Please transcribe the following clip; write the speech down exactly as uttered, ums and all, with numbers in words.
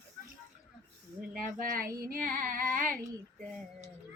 Phulabai न्याळीत.